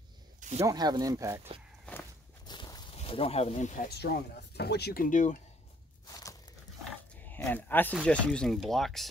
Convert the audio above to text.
If you don't have an impact, or don't have an impact strong enough, what you can do, and I suggest using blocks.